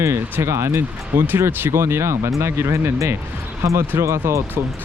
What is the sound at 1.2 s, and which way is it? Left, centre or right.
Speech, right.